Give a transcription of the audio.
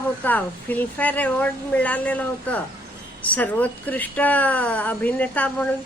होता, Filmfare award मिळालेलं होतं सर्वोत्कृष्ट अभिनेता म्हणून.